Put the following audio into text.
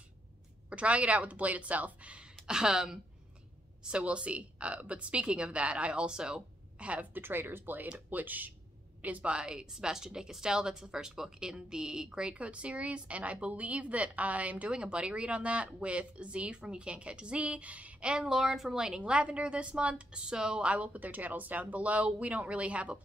We're trying it out with the blade itself. So we'll see. But speaking of that, I also have The Traitor's Blade, which is by Sebastian de Castell. That's the first book in the Greatcoat series, and I believe that I'm doing a buddy read on that with Z from You Can't Catch Z and Lauren from Lightning Lavender this month, so I will put their channels down below. We don't really have a